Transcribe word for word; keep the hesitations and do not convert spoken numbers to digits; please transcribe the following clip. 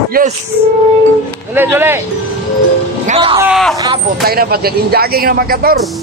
Yes. Dali, dali. Nga! Ah, putay na, pag-jogging na magkator.